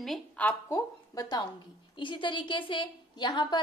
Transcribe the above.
में आपको बताऊंगी। इसी तरीके से यहाँ पर।